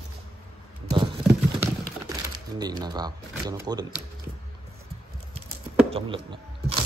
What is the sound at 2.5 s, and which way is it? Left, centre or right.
Speech, centre.